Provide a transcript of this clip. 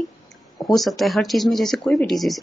हो सकता है हर चीज़ में, जैसे कोई भी डिजीज।